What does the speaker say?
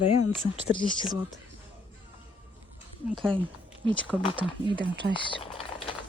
Dające, 40 zł. Okej, idź, kobito, idę, cześć.